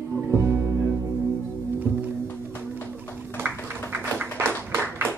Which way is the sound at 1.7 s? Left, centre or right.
Right.